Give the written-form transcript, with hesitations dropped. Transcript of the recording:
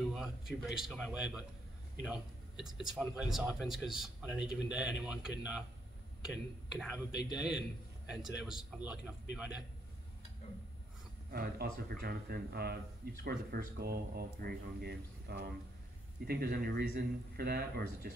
Few breaks to go my way, but you know, it's fun to play in this offense because on any given day, anyone can have a big day, and today was lucky enough to be my day. Also for Jonathan, you've scored the first goal all three home games. Do you think there's any reason for that, or is it just